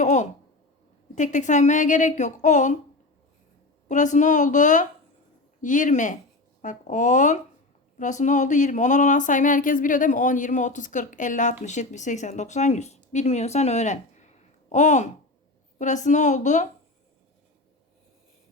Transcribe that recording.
10. Tek tek saymaya gerek yok. 10. Burası ne oldu? 20. Bak 10. Burası ne oldu? 20. 10'ar 10'ar saymayı herkes biliyor değil mi? 10, 20, 30, 40, 50, 60, 70, 80, 90, 100. Bilmiyorsan öğren. 10. Burası ne oldu?